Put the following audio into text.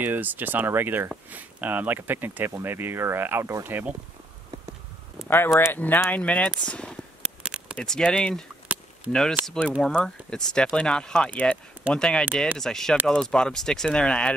Use just on a regular, like a picnic table maybe, or an outdoor table. All right, we're at 9 minutes. It's getting noticeably warmer. It's definitely not hot yet. One thing I did is I shoved all those bottom sticks in there and I added